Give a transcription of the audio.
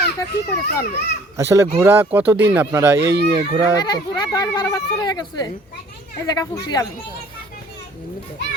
সংসার কি করে চলবে? আসলে ঘোড়া কতদিন আপনারা এই ঘোড়া? আমার এই ঘোড়া 10-12 বছর হয়ে গেছে এই জায়গা পুষি আমি।